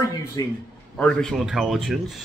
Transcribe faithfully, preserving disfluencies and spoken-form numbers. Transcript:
Using artificial intelligence.